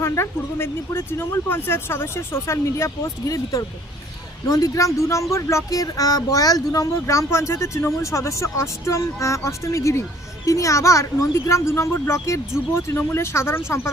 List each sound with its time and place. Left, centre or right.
0.0 s speech: left
3.2 s speech: left